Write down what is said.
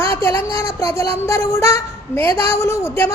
మా తెలంగాణ ప్రజలందరూ కూడా మేధావులు, ఉద్యమ.